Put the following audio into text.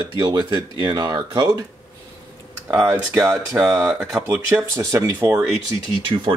Deal with it in our code. It's got a couple of chips, a 74 HCT245